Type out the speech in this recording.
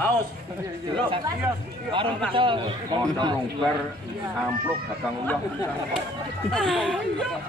Warung pecel. Kanca rong bar ampluk gagang uyah.